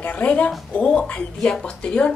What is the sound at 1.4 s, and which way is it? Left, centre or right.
Speech, centre.